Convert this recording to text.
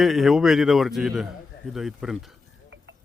हे उभे आहे तिथं वरचे, इथं इथं इथपर्यंत.